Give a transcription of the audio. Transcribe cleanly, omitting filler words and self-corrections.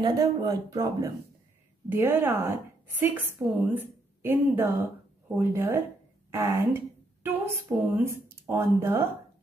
Another word problem. There are 6 spoons in the holder and 2 spoons on the